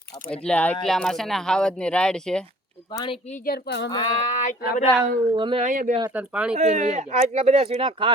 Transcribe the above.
એટલે આટલામાં છે ને હાવજની રાઈડ છે. પાણી પી જાય પણ અમે આ એટલા બધા અમે અહીંયા બે હતા ને પાણી પીને વયા ગયા. આટલા બધા સીણા ખા.